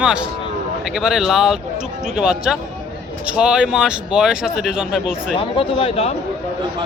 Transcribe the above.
মাস, একেবারে লাল টুকটুকে বাচ্চা, 6 মাস বয়স আছে রেজন ভাই বলছে। দাম কত ভাই? দাম?